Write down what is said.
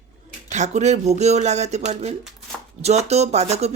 ঠাকুরের ভোগেও লাগাতে পারবেন। যত বাঁধাকপি।